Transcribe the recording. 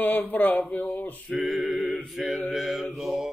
Βραβείο sus e.